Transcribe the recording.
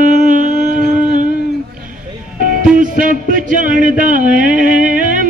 तू सब जानदा ऐ।